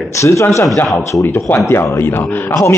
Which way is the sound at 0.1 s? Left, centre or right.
Left.